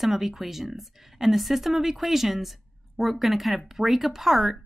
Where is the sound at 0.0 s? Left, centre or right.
Centre.